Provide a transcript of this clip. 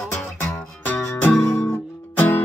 (no speech)